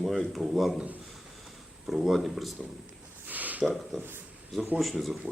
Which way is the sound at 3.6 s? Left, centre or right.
Centre.